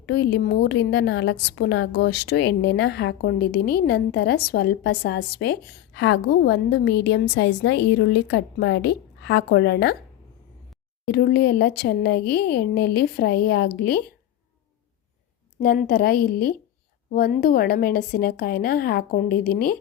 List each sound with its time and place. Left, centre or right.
0.0 s a woman's voice: left
11.1 s a woman's voice: left
15.6 s a woman's voice: left